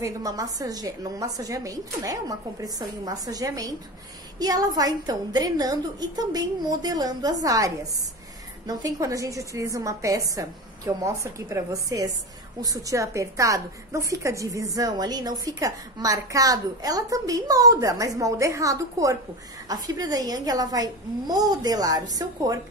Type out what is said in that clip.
Vendo um massageamento, né? Uma compressão e um massageamento. E ela vai, então, drenando e também modelando as áreas. Não tem quando a gente utiliza uma peça, que eu mostro aqui pra vocês, um sutiã apertado, não fica divisão ali, não fica marcado, ela também molda, mas molda errado o corpo. A fibra da Yang, ela vai modelar o seu corpo.